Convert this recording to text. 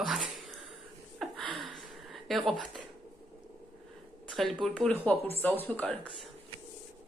ეყოფათ. ცხელი პური ხო აპურს წაუსვე კარგს.